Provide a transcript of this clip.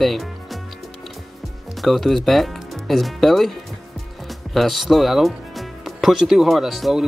Thing. Go through his back, his belly, and I slowly, I don't push it through hard, I slowly